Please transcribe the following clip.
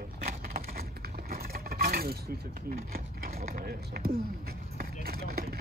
Time is 3:15. Okay, yeah, so.